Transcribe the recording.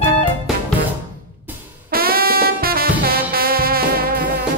(no speech)